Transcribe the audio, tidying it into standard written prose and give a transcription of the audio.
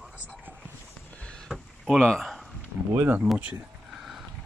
Hola, buenas noches.